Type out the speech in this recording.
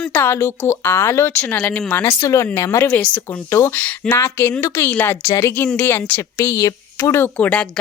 తాలూకు ఆలోచనలని మనసులో నెమరు వేసుకుంటూ నాకెందుకు ఇలా జరిగింది అని చెప్పి ఎప్పుడూ కూడా.